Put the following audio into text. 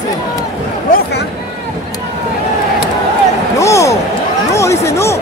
Roja. No, no, dice no.